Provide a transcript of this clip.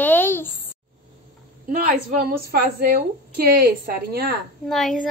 Nós vamos fazer o quê, Sarinha? Nós